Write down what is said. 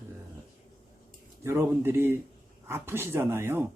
여러분들이 아프시잖아요.